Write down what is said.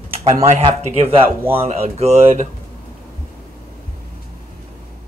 I might have to give that one a good.